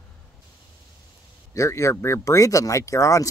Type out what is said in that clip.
You're breathing like you're on